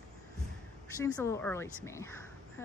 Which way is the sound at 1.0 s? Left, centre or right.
Centre.